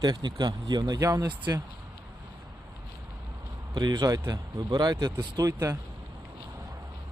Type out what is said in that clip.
Техніка є в наявності. Приїжджайте, вибирайте, тестуйте.